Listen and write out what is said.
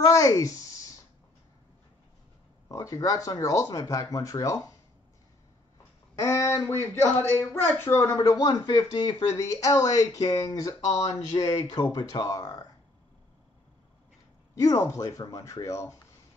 Rice. Well, congrats on your ultimate pack, Montreal. And we've got a retro number to 150 for the LA Kings, Anze Kopitar. You don't play for Montreal.